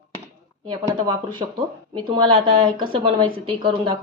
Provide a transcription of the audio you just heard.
हे आपण आता वापरू शकतो. मी तुम्हाला आता हे कसं बनवायचं ते करून दाखवते.